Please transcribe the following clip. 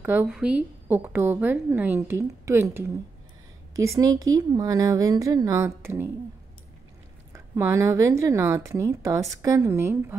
कब हुई? अक्टूबर 1920 में। किसने की? मानवेंद्र नाथ ने। मानवेंद्र नाथ ने ताशकंद में।